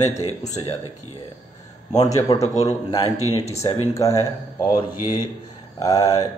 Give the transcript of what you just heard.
थे उससे ज़्यादा की है। मॉन्ट्रियल प्रोटोकॉल 1987 का है और ये।